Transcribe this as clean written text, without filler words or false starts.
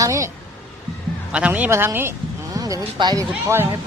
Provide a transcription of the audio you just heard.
ทางนี้ มาทางนี้มาทางนี้อย่าเพิ่งไปดิคุณพ่อยังไม่